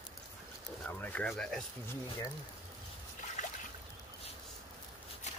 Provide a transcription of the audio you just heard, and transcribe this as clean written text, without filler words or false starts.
Now I'm going to grab that SPG again.